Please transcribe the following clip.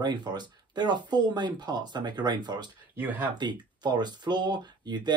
Rainforest. There are four main parts that make a rainforest. You have the forest floor, you then